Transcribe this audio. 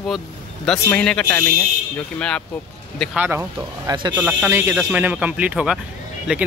वो 10 महीने का टाइमिंग है जो कि मैं आपको दिखा रहा हूँ। तो ऐसे तो लगता नहीं कि 10 महीने में कंप्लीट होगा, लेकिन।